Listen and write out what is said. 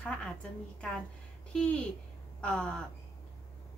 อาจจะมีการที่